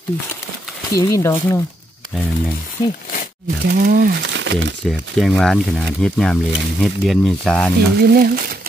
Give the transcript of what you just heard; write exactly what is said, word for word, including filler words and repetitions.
พี่วินดอกหนึง แม่น นี่จ้า แกงเสียบแกงหวานขนาดเฮ็ดยามแลงเฮ็ดเดือนเมษานี่เนาะ พี่วินเนี่ย